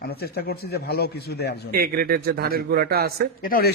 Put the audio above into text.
আমরা চেষ্টা করছি যে ভালো কিছু দেওয়ার জন্য। এ গ্রেডের যে ধানের গুঁড়াটা আছে। এটাও।